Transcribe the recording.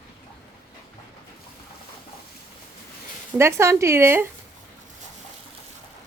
দেখছো আন্টি রে?